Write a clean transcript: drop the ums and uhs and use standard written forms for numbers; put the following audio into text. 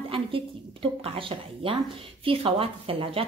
أنا قلت بتبقى 10 أيام. في خوات الثلاجات.